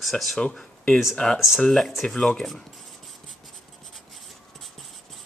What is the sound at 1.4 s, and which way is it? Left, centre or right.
Speech, centre.